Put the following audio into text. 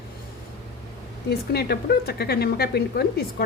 తీసుకునేటప్పుడు చక్కగా నిమ్మకాయ పిండుకొని తీసుకోవడం.